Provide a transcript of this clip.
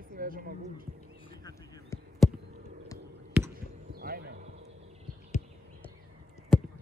Wäre schon mal gut. Eine.